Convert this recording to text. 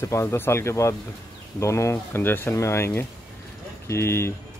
5-10 साल के बाद दोनों कंजेशन में आएंगे कि।